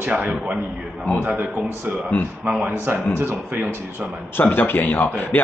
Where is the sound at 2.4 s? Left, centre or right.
Centre.